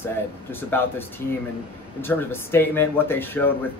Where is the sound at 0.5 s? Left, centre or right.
Centre.